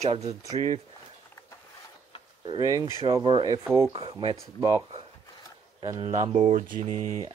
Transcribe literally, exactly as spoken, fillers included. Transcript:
Charger Drift, Range Rover Evoque, Matchbox, dan Lamborghini.